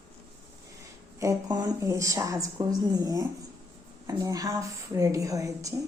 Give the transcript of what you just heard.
এখন এই সাজগোজ নিয়ে মানে হাফ রেডি হয়েছি।